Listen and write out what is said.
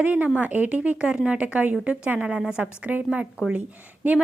ಅದೇ ನಮ್ಮ ATV Karnataka YouTube ಚಾನಲನ್ನು ಸಬ್ಸ್ಕ್ರೈಬ್ ಮಾಡ್ಕೊಳ್ಳಿ. ನಿಮ್ಮ.